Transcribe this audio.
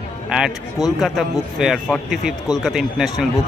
At Kolkata Book Fair, 45th Kolkata International Book.